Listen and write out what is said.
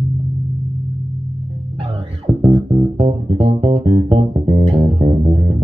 (no speech)